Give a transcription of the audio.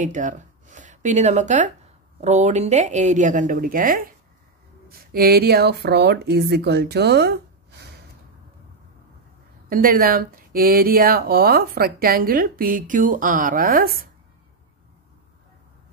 Metre. പിന്നെ നമുക്ക് റോഡിന്റെ ഏരിയ കണ്ടുപിടിക്കാം. Area of road is equal to എന്തെഴുതാം? Area of rectangle PQRS.